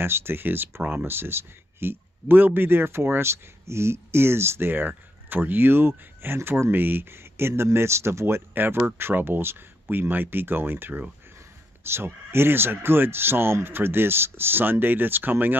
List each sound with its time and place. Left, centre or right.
0.0 s speech: right
8.5 s speech: right